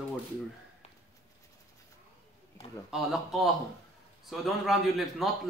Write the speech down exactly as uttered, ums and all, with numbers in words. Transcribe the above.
The word we were. Ah, لقاهم. So don't round your lips, not.